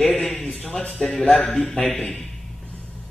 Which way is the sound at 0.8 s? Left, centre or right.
Left.